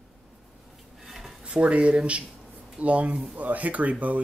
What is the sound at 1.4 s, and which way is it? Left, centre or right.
Speech, right.